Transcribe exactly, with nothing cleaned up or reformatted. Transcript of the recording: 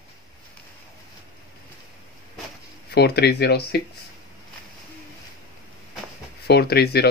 four three zero six, four three zero.